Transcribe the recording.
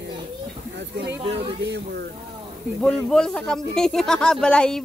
I was going to build it in where Bulbul sa kambing. Balahibo.